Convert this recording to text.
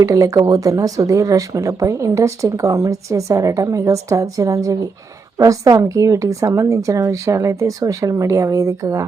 లేకపోతున్న Sudheer రష్మిలపై interesting comments చేశారట megastar Chiranjeevi. ప్రస్తుతానికి వీటికి సంబంధించిన విషయాలైతే సోషల్ మీడియా వేదికగా.